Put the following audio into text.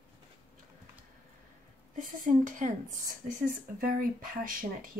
This is intense. This is very passionate here.